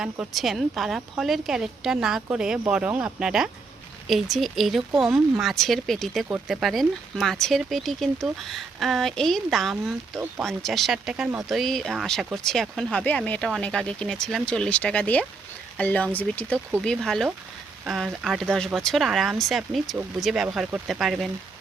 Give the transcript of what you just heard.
করছেন তারা ফলের ক্যারেটটা না করে বরং আপনারা এই যে এরকম মাছের পেটিতে করতে পারেন। মাছের পেটি কিন্তু এই দাম তো 50-60 টাকার মতোই আশা করছি এখন হবে। আমি এটা অনেক আগে কিনেছিলাম 40 টাকা দিয়ে। আর লংজিভিটি তো খুবই ভালো, 8-10 বছর আরামসে আপনি চোখ বুজে ব্যবহার করতে পারবেন।